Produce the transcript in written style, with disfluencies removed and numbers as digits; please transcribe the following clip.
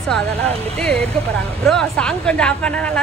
So அதெல்லாம் வந்துட்டு எடுக்க போகிறாங்க. ப்ரோ சாங் கொஞ்சம் ஆஃப் பண்ணால் நல்லா.